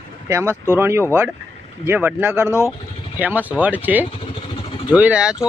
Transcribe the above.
Famous તોરણીયો વડ, જે વડનગરનો famous વડ છે, જોઈ રહ્યા છો.